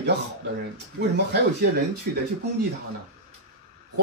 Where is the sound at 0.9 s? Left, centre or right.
Right.